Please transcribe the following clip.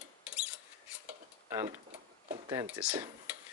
And then this.